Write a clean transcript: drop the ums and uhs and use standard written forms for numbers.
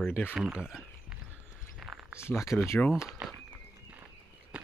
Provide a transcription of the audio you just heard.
Very different, but it's luck of the draw.